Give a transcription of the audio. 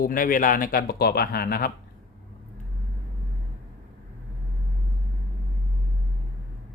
มิและเวลาในการประกอบอาหารนะครับ